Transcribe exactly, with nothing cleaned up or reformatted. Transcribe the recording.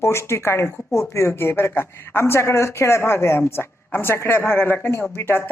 पौष्टिक आणि खूप उपयोगी आहे बरं का. आमच्याकडे खेड्या भाग आहे आमचा. आमच्या खेड्या भागाला का नाही बीट आता.